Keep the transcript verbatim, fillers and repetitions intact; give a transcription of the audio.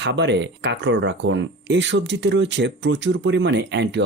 খাবারে কাঁকরোল রাখুন। এই সবজিতে রয়েছে প্রচুর পরিমাণে অ্যান্টি।